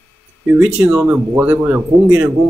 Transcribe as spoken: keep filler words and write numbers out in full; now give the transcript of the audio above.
이 which 넣으면 뭐가 돼버냐? 공기는.